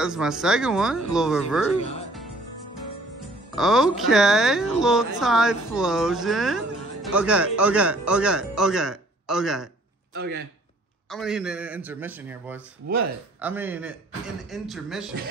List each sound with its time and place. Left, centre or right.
0.0 s speech: centre
3.5 s speech: centre
10.1 s a man's voice: right
11.1 s speech: centre